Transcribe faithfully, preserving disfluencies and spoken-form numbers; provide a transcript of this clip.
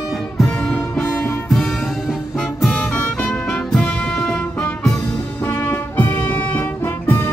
(no speech)